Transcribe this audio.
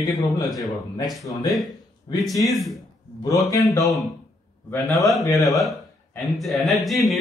ATP రూపంలో నిల్వ చేయబడుతుంది. నెక్స్ట్ చూడండి, which is broken down whenever wherever energy.